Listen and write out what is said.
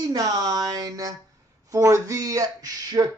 9 for the Chicago.